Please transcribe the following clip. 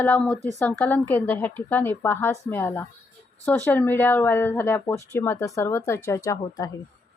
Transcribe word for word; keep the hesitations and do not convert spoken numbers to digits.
तलाव मोती संकलन केंद्र ह्या ठिकाणी पाहास मिळाला. सोशल मीडियावर व्हायरल झालेल्या पोस्टची मात्र सर्वत्र चर्चा होत आहे.